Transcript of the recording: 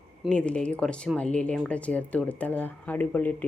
ഇനി ഇതിലേക്ക് കുറച്ച് മല്ലിയിലയും കൂടെ ചേർത്ത് കൊടുത്താൽ അടിപൊളി.